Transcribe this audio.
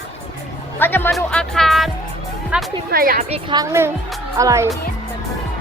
เราจะมาดูอาคาร ทับทิมสยามอีกครั้งหนึ่งอะไร